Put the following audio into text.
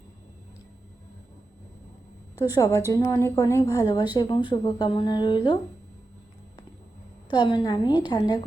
তো সবার জন্য অনেক অনেক ভালোবাসা এবং শুভকামনা রইল। তো আমি নামিয়ে ঠান্ডা।